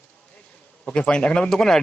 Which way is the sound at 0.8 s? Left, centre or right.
Centre.